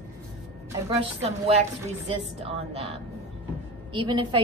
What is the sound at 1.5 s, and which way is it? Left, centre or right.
A woman's voice, right.